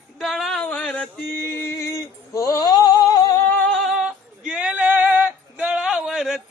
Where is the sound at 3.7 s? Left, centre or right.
Centre; by 5.7 s right.